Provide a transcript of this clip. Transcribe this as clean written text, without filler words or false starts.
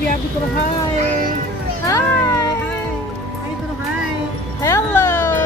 आप भी करो हाय। हाय। हाय करो हाय। हेलो।